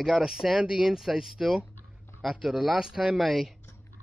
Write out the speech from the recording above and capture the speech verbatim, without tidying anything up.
I gotta sand the inside still. After the last time I